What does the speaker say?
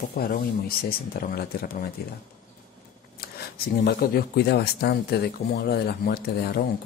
Aarón y Moisés entraron a la tierra prometida. Sin embargo, Dios cuida bastante de cómo habla de las muertes de Aarón.